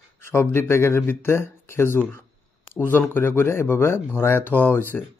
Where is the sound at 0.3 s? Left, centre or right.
Left.